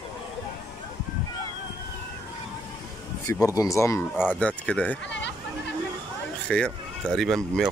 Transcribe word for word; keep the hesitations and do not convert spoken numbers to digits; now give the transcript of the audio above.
في برضه نظام قعدات كده اهي، خيم تقريبا ب مية.